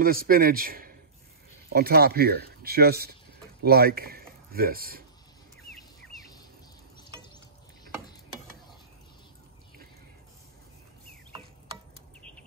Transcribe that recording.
The spinach on top here, just like this.